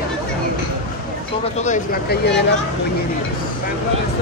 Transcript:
Sobre todo es la calle de las joyerías.